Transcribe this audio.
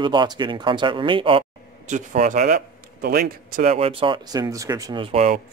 Would like to get in contact with me, oh, just before I say that, the link to that website is in the description as well.